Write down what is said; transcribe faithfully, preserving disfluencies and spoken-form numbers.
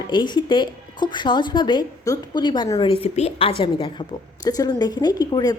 এই শীতে খুব সহজভাবে দুধ পুলি বানানোর রেসিপি আজ আমি দেখাবো। তো চলুন দেখে নেই কী করে।